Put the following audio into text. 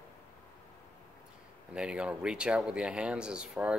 And then you're going to reach out with your hands as far